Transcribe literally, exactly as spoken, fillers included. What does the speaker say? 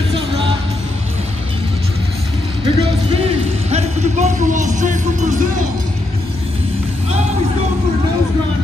Here goes B, headed for the bunker wall straight from Brazil. Oh, he's going for a nose grind.